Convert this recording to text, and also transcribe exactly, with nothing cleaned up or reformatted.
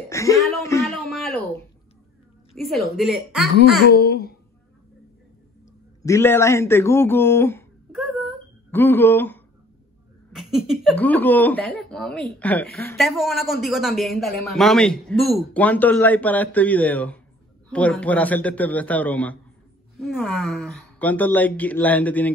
Malo, malo, malo. Díselo, dile. Ah, Google. Dile a la gente Google. Google. Google. Google. Dale, mami. Está fogona contigo también, dale, mami. Mami. Bu. ¿Cuántos likes para este video? Por, por hacerte este, esta broma. No. ¿Cuántos likes la gente tiene?